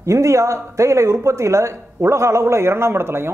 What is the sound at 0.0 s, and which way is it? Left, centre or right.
Speech, right.